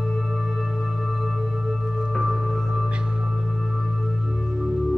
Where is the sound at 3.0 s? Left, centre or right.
Right.